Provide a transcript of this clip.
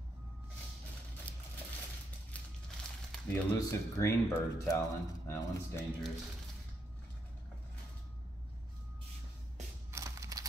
The elusive green bird talon. That one's dangerous.